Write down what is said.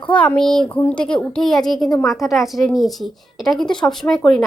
দেখো আমি ঘুম থেকে উঠেই আজকে কিন্তু মাথাটা আঁচড়ে নিয়েছি। এটা কিন্তু সবসময় করি না।